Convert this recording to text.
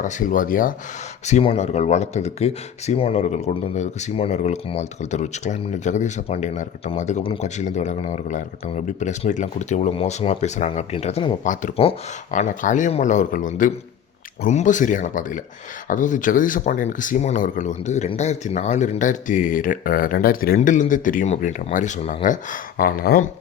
அரசியல்வாதியாக சீமான் அவர்கள் வளர்த்ததுக்கு, சீமான் அவர்கள் கொண்டு வந்ததுக்கு சீமான் அவர்களுக்கும் வாழ்த்துக்கள் தெரிவிச்சுக்கலாம். இன்னும் ஜெகதீச பாண்டியனாக இருக்கட்டும், அதுக்கப்புறம் கட்சியிலேருந்து விலகினவர்களாக இருக்கட்டும், எப்படி ப்ரெஸ் மீட்லாம் கொடுத்து எவ்வளோ மோசமாக பேசுகிறாங்க அப்படின்றத நம்ம பார்த்துருக்கோம். ஆனால் காளியம்மாள் அவர்கள் வந்து ரொம்ப சரியான பாதையில், அதாவது ஜெகதீச பாண்டியனுக்கு சீமான் அவர்கள் வந்து 2004 2002லேருந்தே தெரியும் அப்படின்ற மாதிரி சொன்னாங்க. ஆனால்